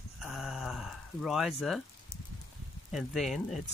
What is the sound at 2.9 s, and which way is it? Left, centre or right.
Speech, centre.